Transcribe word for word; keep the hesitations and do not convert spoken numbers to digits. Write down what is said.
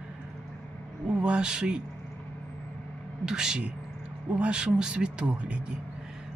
У вашій душі, у вашому світогляді.